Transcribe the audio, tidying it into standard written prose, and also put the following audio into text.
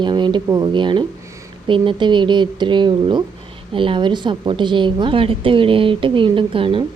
വേണ്ടി പോവുകയാണ്. അപ്പോൾ ഇന്നത്തെ വീഡിയോ ഇത്രയേ ഉള്ളൂ. എല്ലാവരും സപ്പോർട്ട് ചെയ്യുക. അപ്പോൾ അടുത്ത വീഡിയോ ആയിട്ട് വീണ്ടും കാണാം.